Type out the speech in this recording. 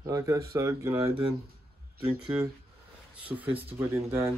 Arkadaşlar günaydın. Dünkü su festivalinden